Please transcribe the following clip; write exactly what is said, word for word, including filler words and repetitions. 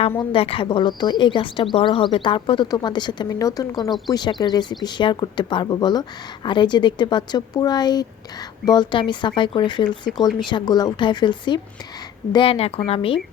কেমন দেখায় বলো তো? এই গাছটা বড় হবে, তারপর তো তোমাদের সাথে আমি নতুন কোনো পুঁই শাকের রেসিপি শেয়ার করতে পারবো বলো। আর এই যে দেখতে পাচ্ছ পুরাই বলটা আমি সাফাই করে ফেলছি, কলমি শাকগুলো উঠায় ফেলছি। দেন এখন আমি।